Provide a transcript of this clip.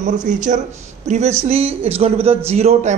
More feature. Previously it's going to be the zero timer.